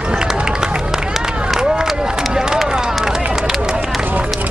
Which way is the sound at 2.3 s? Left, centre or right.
Centre.